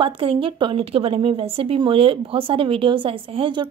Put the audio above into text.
बात करेंगे टॉयलेट के बारे में। वैसे भी मेरे बहुत सारे वीडियोस ऐसे हैं जो